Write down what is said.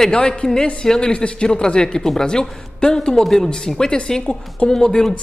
Legal é que nesse ano eles decidiram trazer aqui para o Brasil tanto o modelo de 55 como o modelo de